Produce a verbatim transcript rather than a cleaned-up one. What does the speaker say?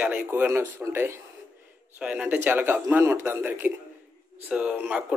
చాలా ఎక్కువగానే వస్తుంటాయి. సో ఆయన అంటే చాలా అభిమానం ఉంటుంది అందరికీ. సో మాకు.